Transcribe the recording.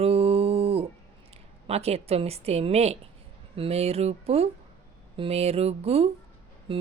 మాకు ఎత్వమిస్తే మే, మెరుపు, మెరుగు.